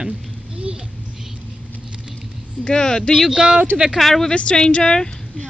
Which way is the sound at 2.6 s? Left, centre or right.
Left.